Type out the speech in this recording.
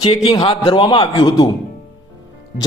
Checking હાથ ધરવામાં આવ્યું હતું.